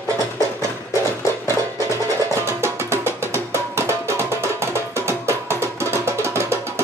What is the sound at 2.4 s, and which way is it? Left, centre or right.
Music, right.